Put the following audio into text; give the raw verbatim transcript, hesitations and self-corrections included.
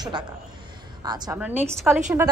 টাকা। আচ্ছা, আমরা নেক্সট কালেকশনটা।